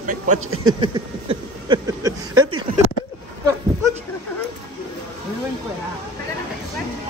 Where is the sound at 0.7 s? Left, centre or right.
Centre.